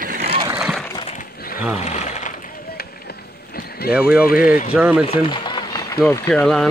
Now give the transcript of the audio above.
Yeah, we over here at Germanton, North Carolina.